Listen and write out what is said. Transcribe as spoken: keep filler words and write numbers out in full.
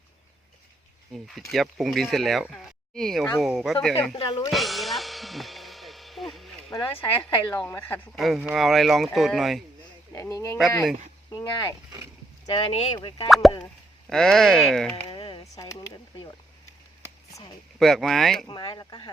นี่พี่เจี๊ยบปรุงดินเสร็จแล้ว นี่โอ้โหแป๊บเดียวเอง จะรู้อย่างนี้แล้ว มันต้องใช้อะไรลองนะคะทุกคน เออเอาอะไรลองตูดหน่อย เดี๋ยวนี้ง่ายๆ แป๊บหนึ่ง ง่ายๆ เจอนี้อยู่ใกล้ๆมือ เออ เออ ใช้นี่เป็นประโยชน์ ใช้ เปลือกไม้ เปลือกไม้แล้วก็